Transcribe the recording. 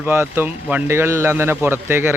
ഭാഗത്തും വണ്ടികളെല്ലാം തന്നെ പുറത്തേക്ക്.